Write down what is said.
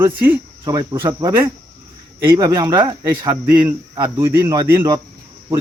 করেছি, সবাই প্রসাদ পাবে। এইভাবে আমরা এই 7 দিন আর 2 দিন 9 দিন রথ।